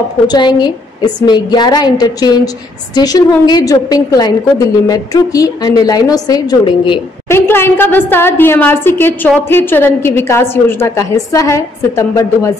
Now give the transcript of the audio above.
हो जाएंगे। इसमें 11 इंटरचेंज स्टेशन होंगे जो पिंक लाइन को दिल्ली मेट्रो की अन्य लाइनों से जोड़ेंगे। पिंक लाइन का विस्तार डीएमआरसी के चौथे चरण की विकास योजना का हिस्सा है। सितंबर 2000।